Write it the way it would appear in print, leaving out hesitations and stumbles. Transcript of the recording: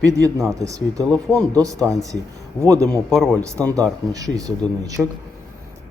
Під'єднати свій телефон до станції. Вводимо пароль стандартний 6 одиничок.